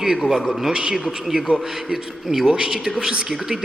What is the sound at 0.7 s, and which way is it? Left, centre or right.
Speech, right.